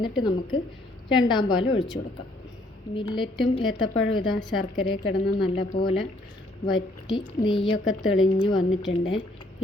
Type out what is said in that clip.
എന്നിട്ട് നമുക്ക് രണ്ടാം പാൽ ഒഴിച്ചു കൊടുക്കാം. മില്ലറ്റും ഏത്തപ്പഴവും ഇതാ ശർക്കരയിൽ കിടന്ന് നല്ലപോലെ വറ്റി നെയ്യൊക്കെ തെളിഞ്ഞ് വന്നിട്ടുണ്ട്.